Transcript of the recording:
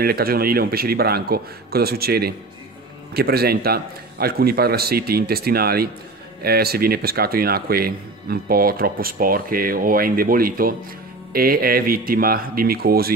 Nell'età giovanile è un pesce di branco, cosa succede? Che presenta alcuni parassiti intestinali, se viene pescato in acque un po' troppo sporche o è indebolito, e è vittima di micosi.